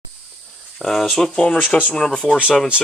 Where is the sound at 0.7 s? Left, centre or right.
Centre.